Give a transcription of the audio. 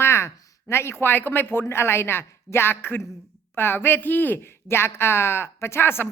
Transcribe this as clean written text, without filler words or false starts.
นะ อีควายก็ไม่พ้นอะไรนะ อยากขึ้นเวที อยากประชาสัม